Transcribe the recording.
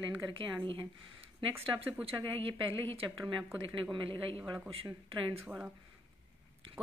करके आनी है। नेक्स्ट आपसे पूछा गया है, ये पहले ही चैप्टर में आपको देखने को मिलेगा ये वाला क्वेश्चन, ट्रेंड्स वाला।